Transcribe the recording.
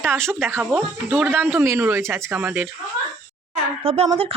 আসুক, দেখাবো। দুর্দান্ত মেনু রয়েছে আজকে আমাদের। তবে আমাদের।